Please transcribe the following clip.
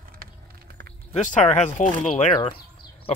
This tire holds a little air, a